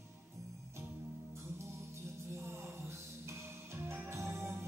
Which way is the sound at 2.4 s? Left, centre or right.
Right.